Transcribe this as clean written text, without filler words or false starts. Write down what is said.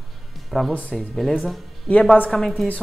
para vocês, beleza? E é basicamente isso.